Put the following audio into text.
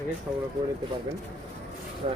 থেকে সংগ্রহ করে নিতে পারবেন।